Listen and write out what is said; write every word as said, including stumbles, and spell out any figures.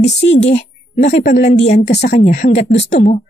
Di sige, makipaglandian ka sa kanya hanggat gusto mo.